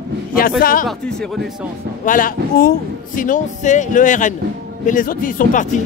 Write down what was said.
Il y a ça. Après, Son parti, c'est Renaissance. Voilà. Ou sinon, c'est le RN. Mais les autres, ils sont partis.